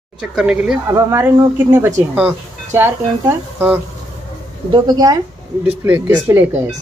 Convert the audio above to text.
Check करने के लिए। अब हमारे नोट कितने बचे हैं? हाँ। 4 एंटर। हाँ। 2 पे क्या है? Display cash. Display cash.